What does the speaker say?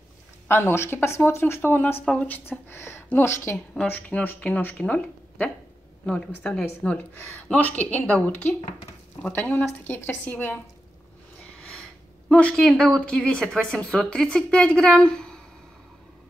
А ножки посмотрим, что у нас получится. Ножки, ножки, ножки, ножки 0, да? 0, выставляйся, 0. Ножки индоутки. Вот они у нас такие красивые. Ножки индоутки весят 835 грамм.